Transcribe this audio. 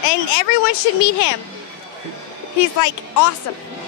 And everyone should meet him. He's like awesome.